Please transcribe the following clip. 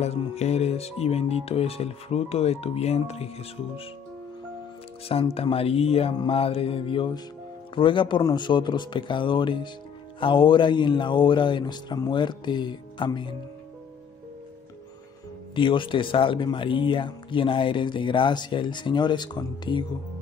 Las mujeres, y bendito es el fruto de tu vientre, Jesús. Santa María, Madre de Dios, ruega por nosotros pecadores, ahora y en la hora de nuestra muerte. Amén. Dios te salve María, llena eres de gracia, el Señor es contigo.